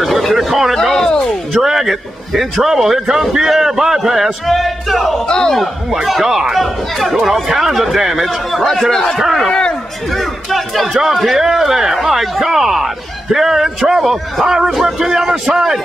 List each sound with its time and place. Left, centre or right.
0.2 s a sound: centre
0.7 s speech: centre
1.5 s speech: centre
5.3 s a man's voice: centre
6.2 s speech: centre
8.9 s a man's voice: centre
9.5 s speech: left
10.1 s speech: centre